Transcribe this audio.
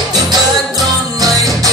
Background.